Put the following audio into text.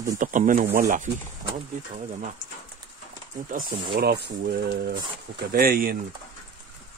انتقم منهم ولع فيه. اهو البيت اهو يا جماعة، متقسم غرف وكباين.